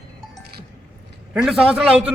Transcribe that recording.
2 సంవత్సరాలు అవుతుంది.